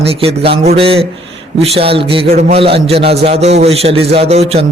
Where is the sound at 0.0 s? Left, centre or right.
Right.